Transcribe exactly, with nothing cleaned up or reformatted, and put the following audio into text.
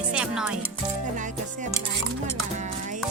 แซ่บหน่อย ใส่หลายก็แซ่บหลายนัวหลาย